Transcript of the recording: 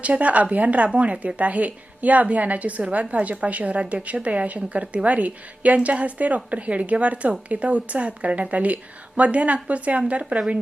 स्वच्छता अभियान राबवण्यात येत आहे. या अभियानाची सुरुवात भाजपा शहराध्यक्ष दयाशंकर तिवारी यांच्या हस्ते डॉक्टर हेडगेवार चौक इथं उत्साहात करण्यात आली. मध्य नागपूरचे आमदार प्रवीण.